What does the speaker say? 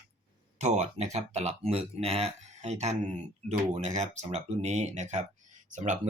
ถอดนะครับตลับหมึกนะฮะให้ท่านดูนะครับสำหรับรุ่นนี้นะครับสำหรับ